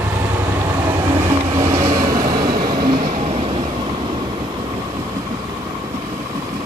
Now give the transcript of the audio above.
(no speech)